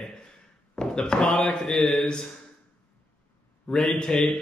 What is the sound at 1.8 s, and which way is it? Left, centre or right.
Speech, centre.